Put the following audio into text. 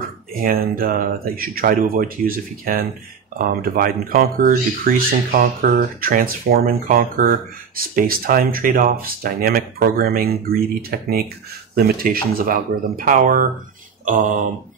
And that you should try to avoid to use if you can. Divide and conquer, decrease and conquer, transform and conquer, space-time trade-offs, dynamic programming, greedy technique, limitations of algorithm power.